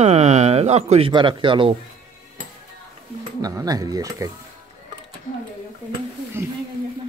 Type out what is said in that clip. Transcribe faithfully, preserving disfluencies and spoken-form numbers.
Akkor is berakja a ló. Na, ne hülyéskedj. Nagyon jók vagyunk. Még egyet nem.